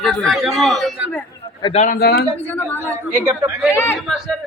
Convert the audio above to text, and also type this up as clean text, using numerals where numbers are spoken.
দাঁড়ান দাঁড়ান। এই গ্যাপটা।